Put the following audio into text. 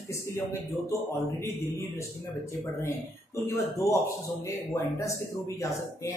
किसके लिए होंगे? जो तो ऑलरेडी दिल्ली यूनिवर्सिटी में बच्चे पढ़ रहे हैं तो उनके पास दो ऑप्शंस होंगे, वो एंट्रेंस के थ्रू भी जा सकते हैं।